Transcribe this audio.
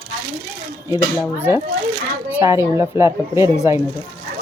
இது ப்ளவுஸு. சாரீ உள்ள ஃபுல்லாக இருக்கக்கூடிய டிசைன் இது.